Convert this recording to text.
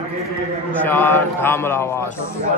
4 Dhamrawas.